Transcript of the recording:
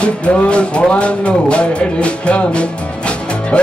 The doors, well, I know I had it coming.